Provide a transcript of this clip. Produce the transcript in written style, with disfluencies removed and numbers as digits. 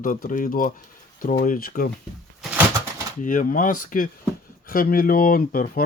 3,2 троєчка. Є маски, хамелеон, перфоратор.